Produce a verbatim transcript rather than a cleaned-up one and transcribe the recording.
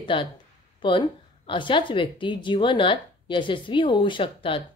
पण अशाच व्यक्ती जीवनात यशस्वी होऊ शकतात.